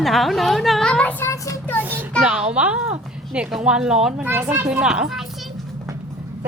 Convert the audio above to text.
หนาวหนาวหนาว หนาวมากเนี่ยกลางวันร้อนวันนี้กลางคืนหนาว。